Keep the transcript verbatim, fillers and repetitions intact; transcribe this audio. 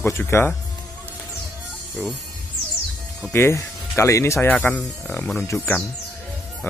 Juga. Tuh. Oke, kali ini saya akan menunjukkan.